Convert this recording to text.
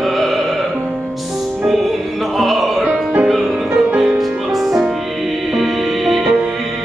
Soon our pilgrimage will cease.